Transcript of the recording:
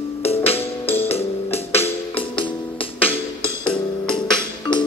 (no speech)